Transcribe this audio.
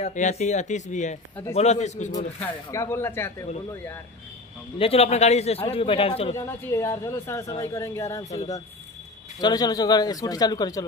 ये अतीश भी है। बोलो अतीश, कुछ बोलो। क्या बोलना चाहते हो, बोलो यार। ले चलो अपने गाड़ी से स्कूटी पे बैठा के चलो। जाना चाहिए यार, चलो साफ सफाई करेंगे आराम से उधर। चलो चलो चलो, स्कूटी चालू करो, चलो।